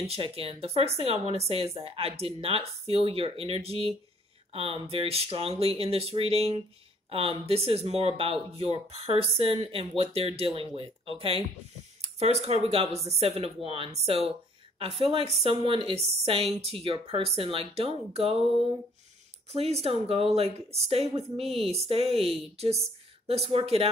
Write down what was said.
Check in. The first thing I want to say is that I did not feel your energy very strongly in this reading. This is more about your person and what they're dealing with, okay? First card we got was the Seven of Wands. So I feel like someone is saying to your person, like, don't go. Please don't go. Like, stay with me. Stay. Just let's work it out.